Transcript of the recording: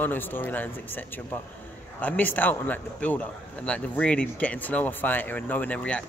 Storylines, etc. But I missed out on like the build up and like the really getting to know a fighter and knowing their react.